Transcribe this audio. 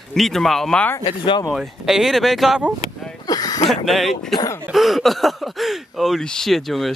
Niet normaal, maar het is wel mooi. Hey heren, ben je klaar voor? Nee. Nee. Holy shit, jongens.